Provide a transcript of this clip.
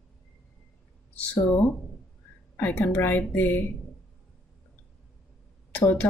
So I can write the total.